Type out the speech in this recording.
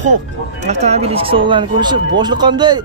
Xo'p, avtomobil ichki salonlarini ko'rinishi boshliq qanday?